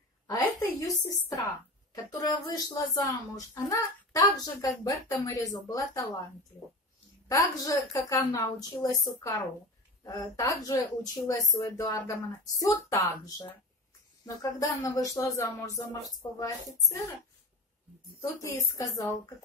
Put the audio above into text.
А это ее сестра, которая вышла замуж. Она так же, как Берта Моризо, была талантлива. Так же, как она училась у Каро, так же училась у Эдуарда Мане. Все так же. Но когда она вышла замуж за морского офицера, тот ей сказал,